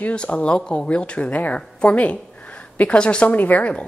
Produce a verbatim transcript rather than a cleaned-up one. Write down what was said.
Use a local realtor there for me because there's so many variables.